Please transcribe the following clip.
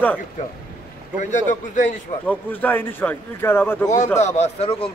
Önce 9'da iniş var. 9'da iniş var. İlk araba 9'da. Bu anda ama hastalık oldu.